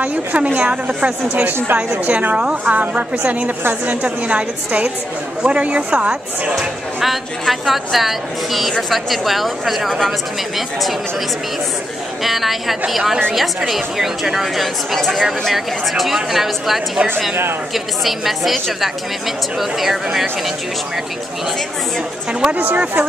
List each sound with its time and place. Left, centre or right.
0.0 s a woman's voice: right
7.0 s a woman's voice: centre
12.2 s a woman's voice: centre
22.5 s speech: right